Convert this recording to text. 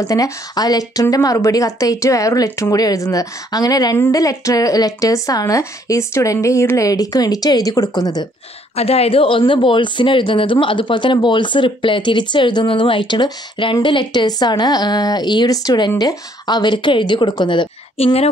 തന്നെ ആ ലെറ്ററിന്റെ മറുപടി കത്തായിട്ട് വേറൊരു ലെറ്ററും കൂടി എഴുതുന്നത്. അങ്ങനെ രണ്ട് ലെറ്റേഴ്സാണ് ഈ സ്റ്റുഡൻറ്റ് ഈ ഒരു ലേഡിക്ക് വേണ്ടിയിട്ട് എഴുതി കൊടുക്കുന്നത്. അതായത് ഒന്ന് ബോൾസിന് എഴുതുന്നതും അതുപോലെ തന്നെ ബോൾസ് റിപ്ലൈ തിരിച്ചെഴുതുന്നതുമായിട്ടുള്ള രണ്ട് ലെറ്റേഴ്സാണ് ഈ ഒരു സ്റ്റുഡൻറ്റ് അവർക്ക് എഴുതി കൊടുക്കുന്നത്. ഇങ്ങനെ.